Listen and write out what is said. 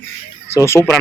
So சூப்பரான.